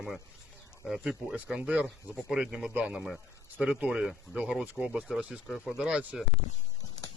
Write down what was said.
Типу «Іскандер», за попередніми даними, з території Білгородської області Російської Федерації.